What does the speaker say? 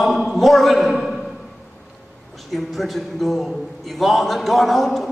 Morven was imprinted in gold. Yvonne had gone out.